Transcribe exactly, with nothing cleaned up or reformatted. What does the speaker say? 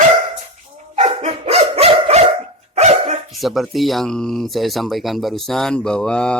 Seperti yang saya sampaikan barusan bahwa